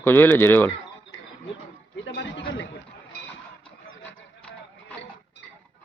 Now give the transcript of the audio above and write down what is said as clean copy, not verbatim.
જોઈ લેજે રેવલ.